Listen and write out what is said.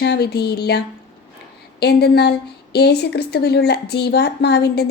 ശിക്ഷാവിധിയില്ല. എന്തെന്നാൽ യേശുക്രിസ്തുവിലുള്ള ജീവാത്മാവിന്റെ.